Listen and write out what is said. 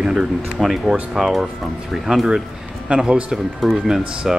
320 horsepower from 300, and a host of improvements.